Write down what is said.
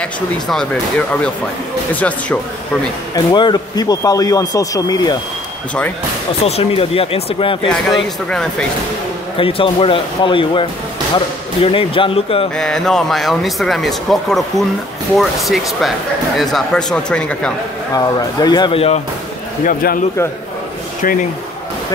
Actually, it's not a real fight. It's just a show for me. And where do people follow you on social media? I'm sorry? Social media, do you have Instagram, Facebook? Yeah, I got Instagram and Facebook. Can you tell them where to follow you? Where? Your name, Gianluca? No, my own Instagram is Kokorokun46pack. It's a personal training account. All right, there you have it, y'all. You have Gianluca training.